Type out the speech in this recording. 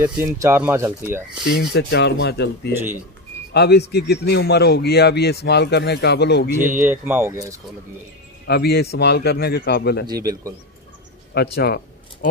ये 3-4 माह चलती है। 3 से 4 माह चलती है। जी। अब इसकी कितनी उम्र होगी? अब ये इस्तेमाल करने के काबिल होगी? जी, ये 1 माह हो गया इसको लगी हुई। अब ये इस्तेमाल करने के काबिल है? जी बिल्कुल। अच्छा।